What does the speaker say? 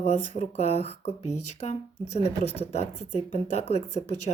У вас в руках копійка. Це не просто так, це цей пентаклик, це початок.